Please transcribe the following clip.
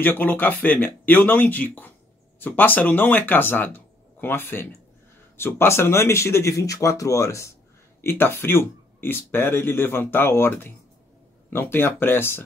Podia colocar fêmea. Eu não indico. Se o pássaro não é casado com a fêmea, se o pássaro não é mexido de 24 horas e tá frio, espera ele levantar a ordem. Não tenha pressa.